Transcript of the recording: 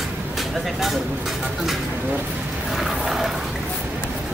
എന്താ ചേട്ടാ?